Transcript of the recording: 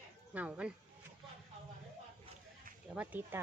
เหง้ามัน เดี๋ยวมาติดตาม